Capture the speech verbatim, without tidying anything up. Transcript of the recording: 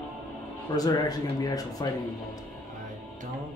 Or is there actually gonna be actual fighting involved? I don't.